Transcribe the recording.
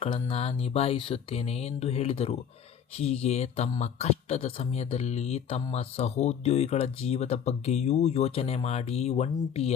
ನಿಭಾಯಿಸುತ್ತೇನೆ ಎಂದು ಹೇಳಿದರು. ಹೀಗೆ ತಮ್ಮ ಕಷ್ಟದ ಸಮಯದಲ್ಲಿ ತಮ್ಮ ಸಹೋದ್ಯೋಗಿಗಳ ಜೀವದ ಬಗ್ಗೆಯೂ ಯೋಚನೆ ಮಾಡಿ ಒಂಟಿಯಾಗಿ.